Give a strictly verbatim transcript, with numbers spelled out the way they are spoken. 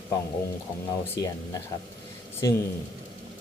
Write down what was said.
ปล่ององค์ของเงาเซียนนะครับ ซึ่ง